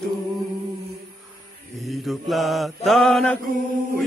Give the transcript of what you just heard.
Hiduplah tanahku.